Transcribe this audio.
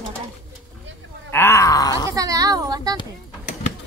Ah. Que sabe a ajo bastante.